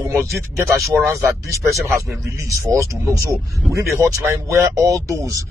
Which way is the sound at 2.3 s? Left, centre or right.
Right.